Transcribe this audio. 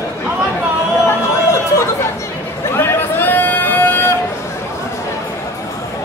ちょうど3人。